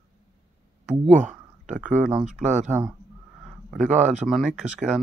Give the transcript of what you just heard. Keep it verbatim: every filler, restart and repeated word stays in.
Buer, der kører langs bladet her. Og det gør altså, at man ikke kan skære.